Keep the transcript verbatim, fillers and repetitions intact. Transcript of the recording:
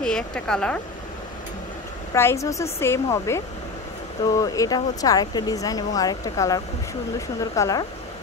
এই একটা colour, price হচ্ছে সেম হবে। তো এটা হচ্ছে আরেকটা ডিজাইন এবং আরেকটা কালার, খুব সুন্দর সুন্দর কালার।